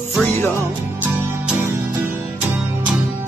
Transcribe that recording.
Freedom.